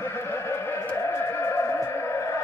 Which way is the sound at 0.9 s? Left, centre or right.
Left.